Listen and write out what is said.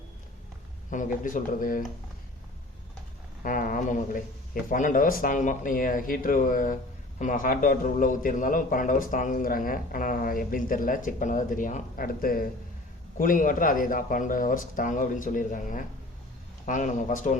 நமக்கு எப்படி சொல்கிறது? ஆமாம் மக்களே, 12 ஹவர்ஸ் தாங்குமா. நீங்கள் ஹீட்ரு நம்ம ஹாட் வாட்டர் உள்ளே ஊற்றிருந்தாலும் 12 ஹவர்ஸ் தாங்குங்கிறாங்க. ஆனால் எப்படின்னு தெரில, செக் பண்ணால் தான் தெரியும். அடுத்து கூலிங் வாட்டர் அதே தான், 12 ஹவர்ஸ்க்கு தாங்கும் அப்படின்னு சொல்லியிருக்காங்க. வாங்க நம்ம ஃபஸ்ட்டு ஒன்று.